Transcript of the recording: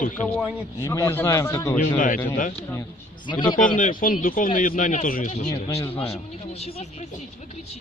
Кого они И мы не знаем такого человека. Не знаете, да? Нет, нет. Мы И фонд «Духовное єднання» тоже не слышали? Нет, мы не знаем. У них ничего спросить, вы кричите.